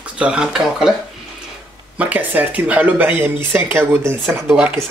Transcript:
Tusaale ahaan kan oo kale markaad saartid, waxaa loo baahan yahay miisaankaagoo dansan. Hadda waa arkaysa.